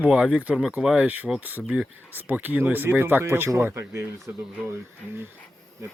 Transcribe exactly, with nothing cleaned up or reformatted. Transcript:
А Віктор Миколаївич от собі спокійно і себе і так Ну, літом то я в почуває. шортах дивлюся до бджоли. Мені.